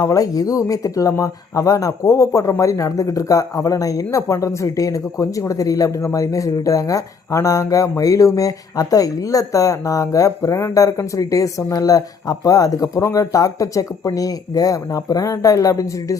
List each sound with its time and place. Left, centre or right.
0.0 s speech: left